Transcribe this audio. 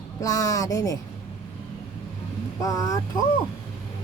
ปลาได้เนี่ย ปลาโท